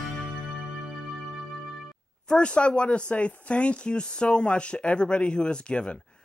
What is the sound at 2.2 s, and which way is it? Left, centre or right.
Speech, left.